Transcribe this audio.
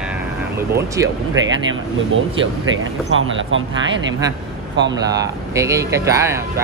14 triệu cũng rẻ anh em ạ, 14 triệu cũng rẻ. Cái form này là form Thái anh em ha. Form là cái chóa.